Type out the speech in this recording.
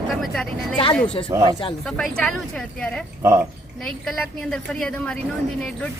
કર્મચારીને લઈને. ચાલુ છે સફાઈ, ચાલુ છે. સફાઈ ચાલુ છે અત્યારે. ને 1 કલાકની અંદર ફરિયાદ અમારી નોંધીને 1.5.